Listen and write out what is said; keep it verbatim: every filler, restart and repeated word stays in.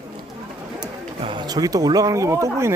야, 저기 또 올라가는 게 뭐 또 보이네.